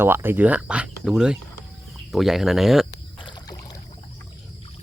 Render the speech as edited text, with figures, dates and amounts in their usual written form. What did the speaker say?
วะติดอยู่นะไปดูเลย ตัวใหญ่ขนาดไหนฮะ